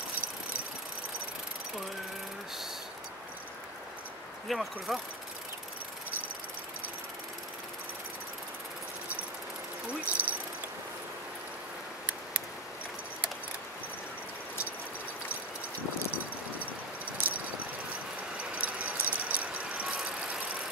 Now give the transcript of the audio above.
Pues ya hemos cruzado. Uy.